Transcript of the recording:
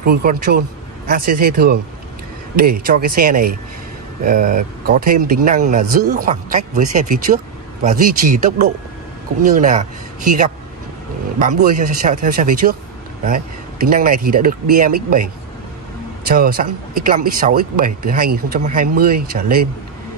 Cruise Control ACC thường để cho cái xe này có thêm tính năng là giữ khoảng cách với xe phía trước và duy trì tốc độ, cũng như là khi gặp bám đuôi theo xe phía trước. Đấy, tính năng này thì đã được BM X7 chờ sẵn, X5, X6, X7 từ 2020 trở lên.